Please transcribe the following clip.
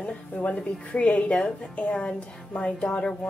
We wanted to be creative, and my daughter